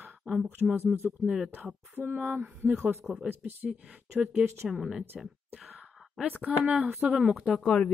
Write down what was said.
ամբողջ մազմզուկները թափվում է։ Մի խոսքով, այսպիսի չոտք ես չեմ ունեցել։ Այսքանը, հուսով եմ օգտակար։